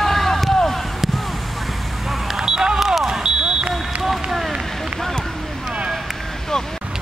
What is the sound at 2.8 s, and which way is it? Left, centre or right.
Smoke detector, centre.